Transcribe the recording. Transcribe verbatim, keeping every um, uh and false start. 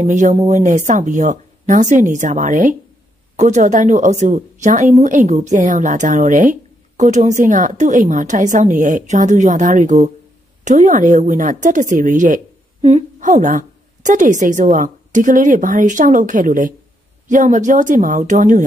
မယုံမဝင်းနဲ့စောင့်ပြီးတော့နားဆွင့်နေကြပါတယ်။ကိုကျော်တိုင်းတို့အုပ်စုရောင်အိမ်မှုအိမ်ကိုပြန်ရောက်လာကြတော့တယ်။ကိုထုံးစင်းကသူ့အိမ်မှာထိုင်ဆောင်နေတဲ့ရွာသူရွာသားတွေကိုတို့ရွာထဲဝင်တာကြက်တစီတွေရဲ့ဟွန်းဟုတ်လားကြက်တွေစိတ်ဆိုးအောင်ဒီကလေးတွေဘာတွေရှောက်လုပ်ခဲ့လို့လဲပြောမပြောချင်ပါဘူးဒေါ်ညု။